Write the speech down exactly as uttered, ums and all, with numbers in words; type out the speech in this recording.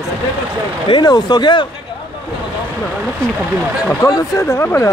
הנה, הוא סוגר. הכל בסדר, אבל...